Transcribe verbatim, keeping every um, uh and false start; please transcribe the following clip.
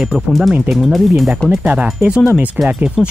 Profundamente en una vivienda conectada es una mezcla que funciona.